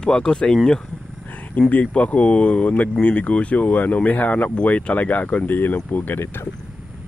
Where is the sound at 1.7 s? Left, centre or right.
Left.